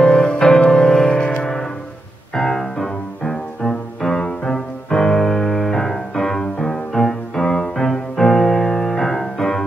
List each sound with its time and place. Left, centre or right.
0.0 s music: centre